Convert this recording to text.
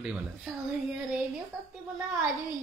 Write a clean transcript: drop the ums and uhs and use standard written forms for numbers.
ടീമല്ലേ? Saudi Arabia സത്യം പറഞ്ഞാൽ ആരും.